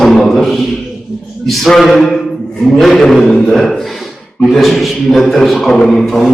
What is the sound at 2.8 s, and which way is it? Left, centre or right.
Chant, centre.